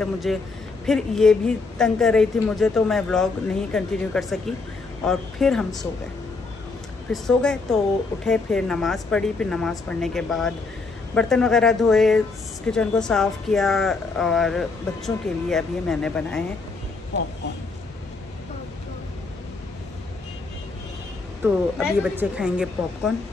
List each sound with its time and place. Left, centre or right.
0.0 s speech: centre
7.1 s speech: centre
21.4 s speech: centre